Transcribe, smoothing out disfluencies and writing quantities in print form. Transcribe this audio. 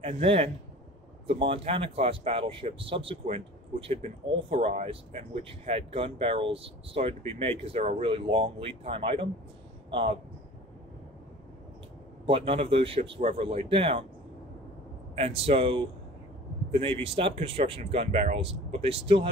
And then the Montana-class battleship subsequent, which had been authorized and which had gun barrels started to be made because they're a really long lead time item, but none of those ships were ever laid down. And so the Navy stopped construction of gun barrels, but they still had